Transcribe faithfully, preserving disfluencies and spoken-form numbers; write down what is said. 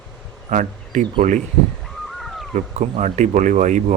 അടിപൊളി ലുക്കും അടിപൊളി വൈബും.